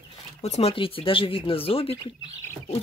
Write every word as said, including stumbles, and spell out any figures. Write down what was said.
Вот смотрите, даже видно зобик у